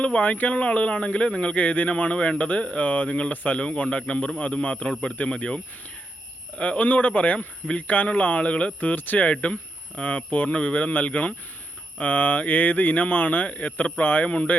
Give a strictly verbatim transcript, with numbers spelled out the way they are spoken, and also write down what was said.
വാങ്ങിക്കാനുള്ള ആളുകളാണെങ്കിൽ നിങ്ങൾക്ക് ഏത് ഇനമാണ് വേണ്ടത്, ആ, നിങ്ങളുടെ സ്ഥലവും കോൺടാക്ട് നമ്പറും അത് മാത്രം ഉൾപ്പെടുത്തിയാൽ മതിയാവും. ആ, ഒന്നുകൂടെ പറയാം, വിൽക്കാനുള്ള ആളുകൾ തീർച്ചയായിട്ടും ആ, പൂർണ്ണ വിവരം നൽകണം. ആ, ഏത് ഇനമാണ്, എത്ര പ്രായമുണ്ട്.